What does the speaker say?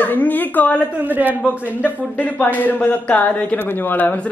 ഈ കോലത്ത് നിന്നിട്ട് അൺബോക്സ് എന്റെ ഫുഡിൽ പണി വരുമ്പോ ഇതൊക്കെ ആലോചിക്കണം കുഞ്ഞുമോളെ.